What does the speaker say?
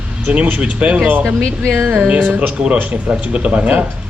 Że nie musi być pełno, Because the meat will mięso troszkę urośnie w trakcie gotowania.